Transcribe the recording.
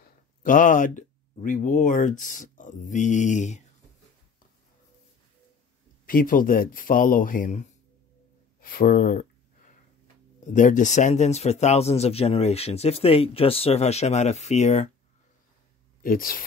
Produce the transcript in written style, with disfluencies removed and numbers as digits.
God rewards the people that follow him for their descendants for thousands of generations. If they just serve Hashem out of fear, it's